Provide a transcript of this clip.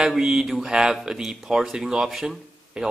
We do have the power saving option. It